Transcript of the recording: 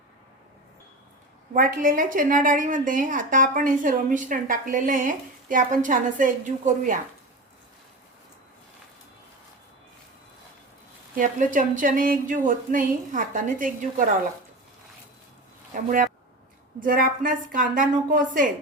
वाटलेल्या चना डाळीमध्ये आता आपण हे सर्व मिश्रण टाकलेलं आहे, ते आपण छान असं एकजीव करूया. हे आपलं चमच्याने एकजीव होत नाही, हातानेच एकजीव करावं लागतं. त्यामुळे जर आपणास कांदा नको असेल.